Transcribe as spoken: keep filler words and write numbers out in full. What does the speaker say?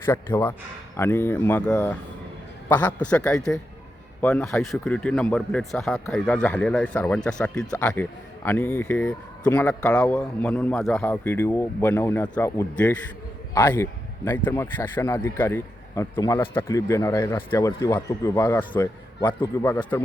लक्षात ठेवा आणि मग अ, पहा कसं काय ते. पण हाय सिक्युरिटी नंबर प्लेटचा हा कायदा झालेला आहे, सर्वांच्यासाठीच आहे आणि हे तुम्हाला कळावं म्हणून माझा हा व्हिडिओ बनवण्याचा उद्देश आहे. नाहीतर मग शासन अधिकारी अ, तुम्हालाच तकलीफ देणार आहे. रस्त्यावरती वाहतूक विभाग असतो आहे, वाहतूक विभाग असतो.